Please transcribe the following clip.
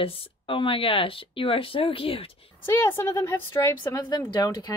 Oh my gosh, you are so cute. So yeah, some of them have stripes, some of them don't. It kind